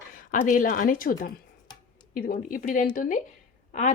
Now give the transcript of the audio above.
అది ఎలా అని చూద్దాం. ఇదిగోండి, ఇప్పుడు ఇది ఎంత ఉంది? 6.